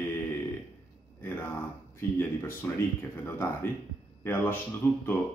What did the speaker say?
Era figlia di persone ricche, feudatari, e ha lasciato tutto.